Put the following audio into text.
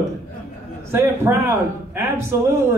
Say it proud. Absolutely.